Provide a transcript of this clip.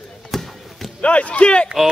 Nice kick!